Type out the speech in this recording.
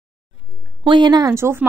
وهنا هنشوف.